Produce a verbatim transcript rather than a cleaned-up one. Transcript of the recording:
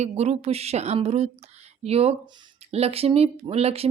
गुरुपुष्य अमृत योग, लक्ष्मी लक्ष्मी.